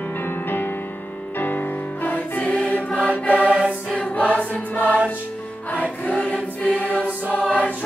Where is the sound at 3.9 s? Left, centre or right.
Left.